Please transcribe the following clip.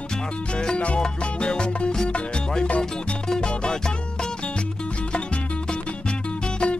Más pelado que un huevo, pero ahí vamos, borracho.